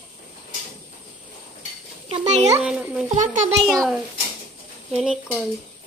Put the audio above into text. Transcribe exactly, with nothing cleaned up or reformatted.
Kabayo? May nga naman siya. Kabayo. Horse. Unicorn.